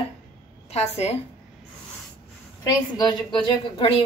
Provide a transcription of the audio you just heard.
થશે. ફ્રેન્ડ્સ, ગજક ઘણી.